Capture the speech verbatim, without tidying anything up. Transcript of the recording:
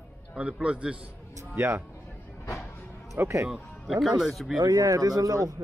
And plus this. Yeah. Okay. So the color Oh, nice. is beautiful. Oh yeah, it is a little.